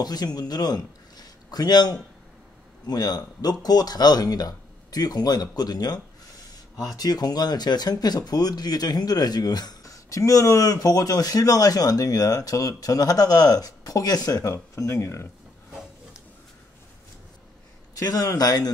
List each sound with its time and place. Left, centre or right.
0.0 s a man's voice: left
17.9 s speech: left